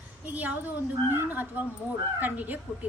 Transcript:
ಈಗ ಯಾವುದೋ ಒಂದು ಮೀನ್ ಅಥವಾ ಮೋಡ್ ಕಂಡುಹಿಡಿಯೋಕೆ ಕೊಟ್ಟಿದ್ದಾರೆ.